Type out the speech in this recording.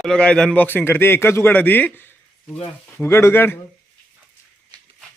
चलो काय, अनबॉक्सिंग करते. एकच उघड आधी. उघड उघड.